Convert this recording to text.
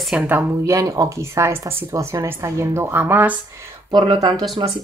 Sienta muy bien o quizá esta situación está yendo a más. Por lo tanto, es una